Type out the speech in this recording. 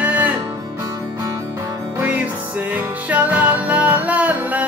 We used to sing sha la la la la.